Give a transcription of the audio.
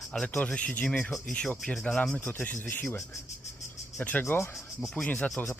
Ale to, że siedzimy i się opierdalamy, to też jest wysiłek. Dlaczego? Bo później za to.